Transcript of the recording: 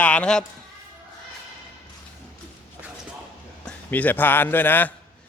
นะครับ มีสายพานด้วยนะ